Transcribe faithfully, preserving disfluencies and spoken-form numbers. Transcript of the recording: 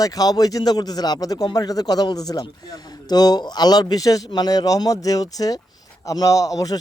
খাওয়াবো এই চিন্তা করতেছিলাম, আপনাদের কোম্পানির সাথে কথা বলতেছিলাম। তো আল্লাহর বিশেষ মানে রহমত যে হচ্ছে আমরা অবশ্যই।